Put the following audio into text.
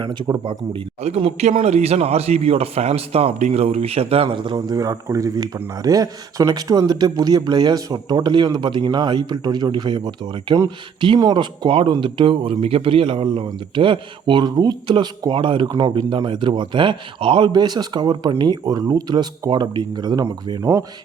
நினச்சி கூட பார்க்க முடியல. அதுக்கு முக்கியமான ரீசன் ஆர்சிபியோட ஃபேன்ஸ் தான் அப்படிங்கிற ஒரு விஷயத்த அந்த இடத்துல வந்து விராட் கோலி ரிவீல் பண்ணார். ஸோ நெக்ஸ்ட் வந்துட்டு புதிய players. So totally வந்து பார்த்தீங்கன்னா ஐபிஎல் 2025 பொறுத்த வரைக்கும் டீமோட ஸ்குவாட் வந்துட்டு ஒரு மிகப்பெரிய லெவலில் வந்துட்டு ஒரு ரூத்லெஸ் ஸ்குவாடாக இருக்கணும் அப்படின்னு தான் நான் எதிர்பார்த்தேன். All bases cover பண்ணி ஒரு ரூத்லெஸ் ஸ்குவாட் அப்படிங்கிறது நமக்கு வேணும்.